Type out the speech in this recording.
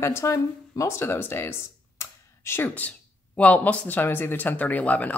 Bedtime most of those days. Shoot. Well, most of the time it was either 10:30, 11.